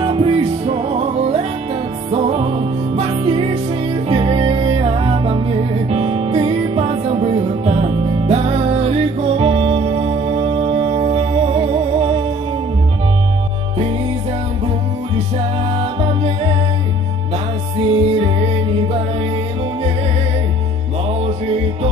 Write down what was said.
Пришел этот сон, во сне сильнее обо мне, ты позабыла так далеко. Ты забудешь обо мне на сиреневой луне, может.